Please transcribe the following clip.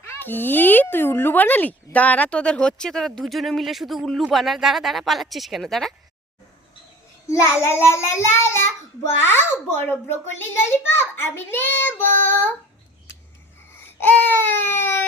কি তুই উল্লু বানালি? দাঁড়া, তোদের হচ্ছে, তোরা দুজনে মিলে শুধু উল্লু বানার। দাঁড়া দাঁড়া, পালাচ্ছিস কেন? দাঁড়া। লা লা লা লা লা লা, ওয়াও, বড় ব্রোকলি ললিপপ আমি নেব।